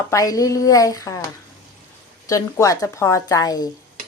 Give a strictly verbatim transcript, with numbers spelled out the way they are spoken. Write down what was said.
ไปเรื่อยๆค่ะ จนกว่าจะพอใจ